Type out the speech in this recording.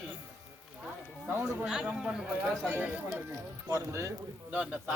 பிறந்து இதோ இந்த.